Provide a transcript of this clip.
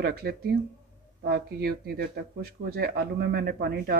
रख लेती हूँ ताकि ये उतनी देर तक खुश्क हो जाए। आलू में मैंने पानी डाल।